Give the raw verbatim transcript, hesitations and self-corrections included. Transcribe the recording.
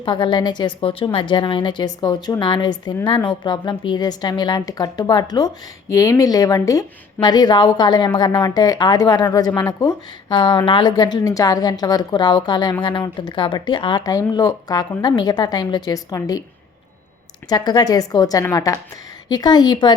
పగలైనా చేసుకోవచ్చు, మధ్యాహ్నం అయినా చేసుకోవచ్చు. నాన్ వెజ్ తిన్నా no problem. Periods time ఇలాంటి కట్టుబాట్లు ఏమీ లేవండి. మరి రావుకాలం యమగండం అంటే ఆదివారం రోజు మనకు నాలుగు గంటల నుంచి ఆరు గంటల వరకు రావుకాలం యమగండం ఉంటుంది కాబట్టి ఆ టైంలో కాకుండా మిగతా టైంలో చేసుకోండి, చక్కగా చేసుకోవచ్చు అన్నమాట. ఇక ఈ పరి.